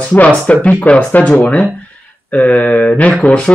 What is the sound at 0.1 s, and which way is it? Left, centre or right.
Speech, left.